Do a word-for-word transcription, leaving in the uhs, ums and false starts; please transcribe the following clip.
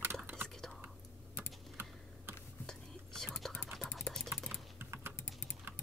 ったんですけど、本当に仕事がバタバタしてて。